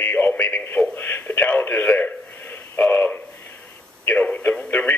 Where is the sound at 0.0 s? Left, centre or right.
Left.